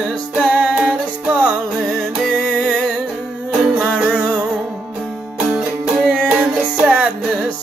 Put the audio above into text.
That is falling in my room, in the sadness.